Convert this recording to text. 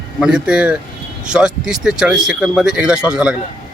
म्हणजे ते श्वास 30 ते 40 सेकंदमध्ये एकदा श्वास घाला लागला.